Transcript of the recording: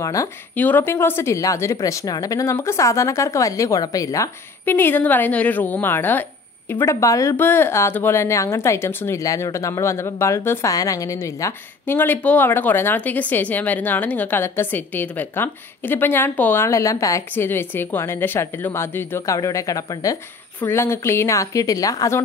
European closet ഇല്ല, അതൊരു പ്രശ്നമാണ്. പിന്നെ നമുക്ക് സാധാരണക്കാർക്ക് വലിയ കുഴപ്പമില്ല. പിന്നെ ഇതെന്ന് പറയുന്ന ഒരു റൂമാണ്. ഇവിടെ ബൾബ് അതുപോലെ തന്നെ അങ്ങനത്തെ ഐറ്റംസ് ഒന്നും ഇല്ലായിരുന്നു കേട്ടോ. നമ്മൾ വന്നപ്പോൾ ബൾബ്, ഫാൻ അങ്ങനെയൊന്നും ഇല്ല. നിങ്ങളിപ്പോൾ അവിടെ കുറേ നാളത്തേക്ക് സ്റ്റേ ചെയ്യാൻ വരുന്നതാണ്, നിങ്ങൾക്ക് അതൊക്കെ സെറ്റ് ചെയ്ത് വെക്കാം. ഇതിപ്പോൾ ഞാൻ പോകാനുള്ള എല്ലാം പാക്ക് ചെയ്ത് വെച്ചേക്കുവാണ്. എന്റെ ഷട്ടിലും അതും ഇതുമൊക്കെ അവിടെ ഇവിടെ കിടപ്പുണ്ട്. ഫുള്ളങ്ങ് ക്ലീൻ ആക്കിയിട്ടില്ല, അതുകൊണ്ട്.